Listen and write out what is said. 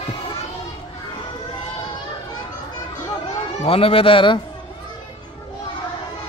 भन्नु बेदा हेर।